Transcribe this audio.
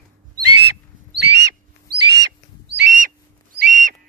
(no speech)